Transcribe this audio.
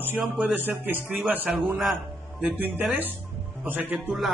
Opción puede ser que escribas alguna de tu interés, o sea que tú la